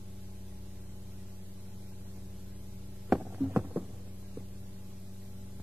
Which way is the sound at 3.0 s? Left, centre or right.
Right.